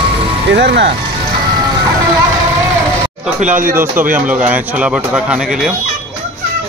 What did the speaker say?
इधर ना। तो फिलहाल जी दोस्तों अभी हम लोग आए हैं छोला भटूरा खाने के लिए।